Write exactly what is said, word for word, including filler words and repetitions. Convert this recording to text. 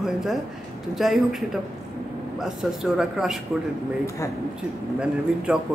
হয়ে যায়। তো যাই হোক, সেটা আস্তে আস্তে ওরা ক্রাশ করে, মানে উইথড্র।